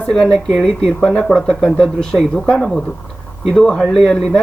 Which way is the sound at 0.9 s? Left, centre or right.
Centre.